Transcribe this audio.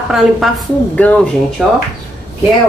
Pra limpar fogão, gente, ó. Que é